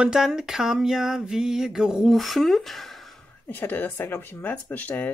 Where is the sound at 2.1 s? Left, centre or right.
Centre.